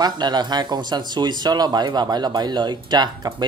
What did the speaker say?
Bác, đây là hai con Sansui 607 và 707 L Extra cặp.